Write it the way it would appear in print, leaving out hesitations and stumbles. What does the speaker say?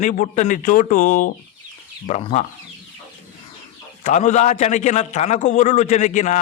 బుట్టని చోటు బ్రహ్మ. తనుదా చెణకిన తనకు ఉరులు చెణకిన.